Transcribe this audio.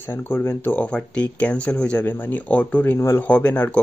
Send করবেন তো অফারটি ক্যান্সেল হয়ে যাবে, মানে অটো রিনিউয়াল হবে না আর।